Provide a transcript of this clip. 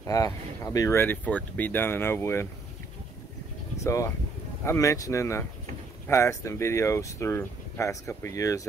I'll be ready for it to be done and over with. So I mentioned in the past in videos through the past couple of years.